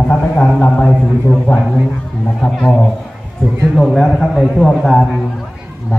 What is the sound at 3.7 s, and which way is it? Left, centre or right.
A man's voice, centre.